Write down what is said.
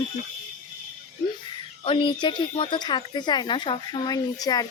ও নিচে ঠিক মতো থাকতে চায় না, সবসময় নিচে আর।